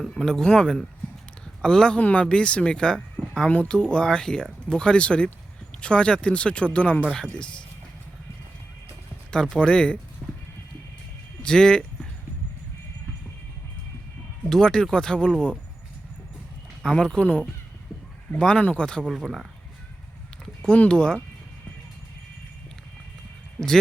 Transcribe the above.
মানে ঘুমাবেন, আল্লাহুম্মা বিসমিকা আমুতু ও আহিয়া, বুখারী শরীফ 6314 নম্বর হাদিস। তারপরে যে দোয়াটির কথা বলবো, আমার কোনো বানানো কথা বলবো না। কোন দোয়া? যে